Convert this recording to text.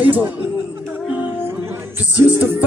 Cause you're the.